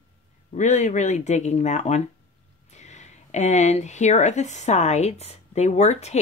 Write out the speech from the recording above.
Really, really digging that one. And here are the sides. They were taped.